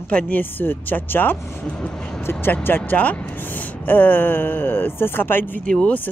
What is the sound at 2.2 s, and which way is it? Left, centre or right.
Speech, left.